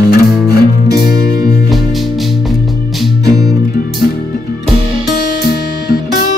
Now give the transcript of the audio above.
(no speech)